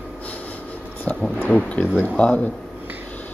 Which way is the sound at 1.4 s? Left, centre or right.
Left.